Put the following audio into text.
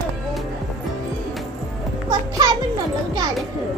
କଥା ବି ନ ଲାଗୁଛି।